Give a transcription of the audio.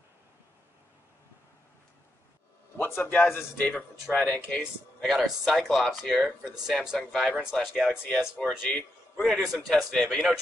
What's up, guys? This is David from Trident Case. I got our Cyclops here for the Samsung Vibrant slash Galaxy S4G. We're going to do some tests today, but you know